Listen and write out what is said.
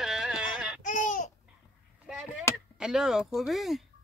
الو، خوبی؟